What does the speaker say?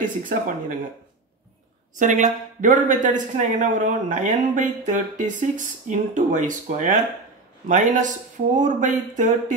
சிக்ஸாக பண்ணிடுங்க, சரிங்களா? Divided by 36 என்ன வரும்? 9 by 36 into y square minus 4 by 30.